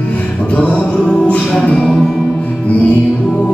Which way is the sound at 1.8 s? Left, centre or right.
Centre.